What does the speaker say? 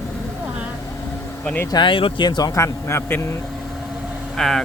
วันนี้ใช้รถเครน2คันนะครับเป็น